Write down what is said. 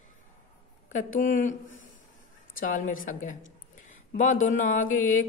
के तू चाल मेरे सागे। बा दोनों आगे एक।